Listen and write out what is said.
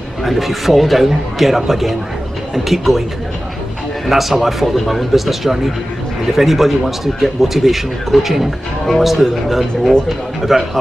And if you fall down, get up again and keep going. And that's how I follow my own business journey. And if anybody wants to get motivational coaching or wants to learn more about how